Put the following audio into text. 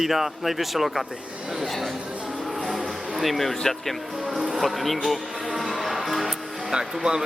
Na najwyższe lokaty. No i my już z dziadkiem po treningu. Tak, tu mamy.